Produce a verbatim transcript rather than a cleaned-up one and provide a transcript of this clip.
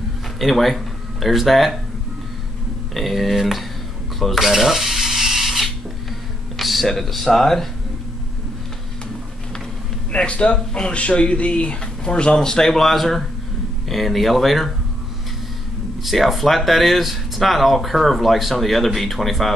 Anyway, there's that. And close that up. Set it aside. Next up, I'm gonna show you the horizontal stabilizer and the elevator. You see how flat that is? It's not all curved like some of the other B twenty-five.